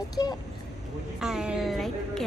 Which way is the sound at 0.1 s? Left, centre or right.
Centre.